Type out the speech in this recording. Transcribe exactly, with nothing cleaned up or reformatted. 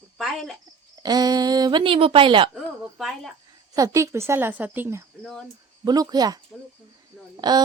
ไปแหละ เออวันนี้บ่ไปแล้ว เออบ่ไปแล้ว สติ๊กไปซะแล้วสติ๊กน่ะ นอน บ่ลุกเทื่อ บ่ลุกนอน เออ.